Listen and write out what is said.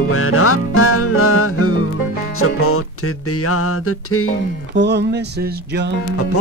We had a fella who supported the other team. Poor Mrs. Jones.